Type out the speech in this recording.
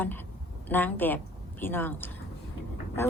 นางแบบพี่น้อง